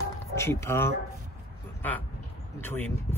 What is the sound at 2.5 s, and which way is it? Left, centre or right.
Speech, centre.